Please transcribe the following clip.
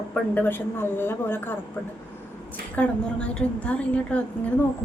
കറുപ്പുണ്ട്, പക്ഷെ നല്ല പോലെ കറുപ്പുണ്ട്. കിടന്നുറങ്ങാനായിട്ട് എന്താ അറിയില്ല കേട്ടോ. ഇങ്ങനെ നോക്കുമ്പോൾ.